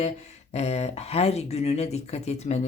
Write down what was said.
Her gününe dikkat etmeniz.